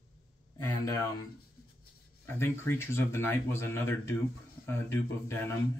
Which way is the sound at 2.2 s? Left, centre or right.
Centre.